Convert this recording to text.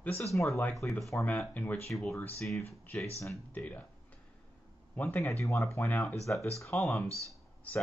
This is more likely the format in which you will receive JSON data. One thing I do want to point out is that this columns